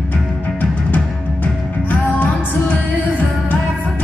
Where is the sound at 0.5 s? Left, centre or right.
Left.